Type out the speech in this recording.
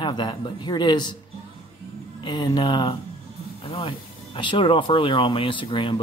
Have that, but here it is. And I know I showed it off earlier on my Instagram,